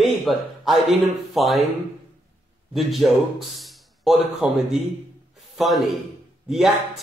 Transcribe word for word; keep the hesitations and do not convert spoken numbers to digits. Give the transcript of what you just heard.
Me, but I didn't find the jokes or the comedy funny. The acting.